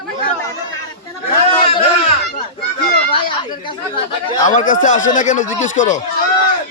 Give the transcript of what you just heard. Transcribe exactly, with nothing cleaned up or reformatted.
আমার কাছে আসে না কেন জিজ্ঞেস করো।